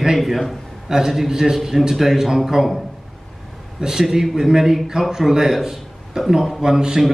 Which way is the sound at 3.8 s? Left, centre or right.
Centre.